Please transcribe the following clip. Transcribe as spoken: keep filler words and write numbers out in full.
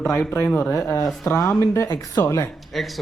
Drive train എന്ന് പറയുന്നത് സ്രാമിന്റെ എക്സോ അല്ലേ? എക്സോ.